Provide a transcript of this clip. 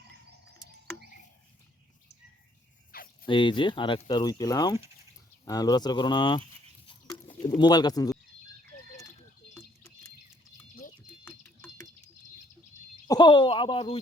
এই যে আর একটা রুই পেলাম। লড়াচড়া করো না, মোবাইল কাছে। ও আবার রুই।